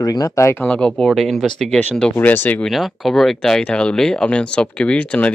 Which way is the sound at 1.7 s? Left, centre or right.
Centre.